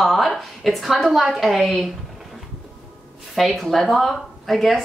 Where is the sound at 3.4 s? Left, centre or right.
Centre.